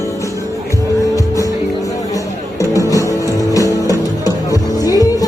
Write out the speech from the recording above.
(no speech)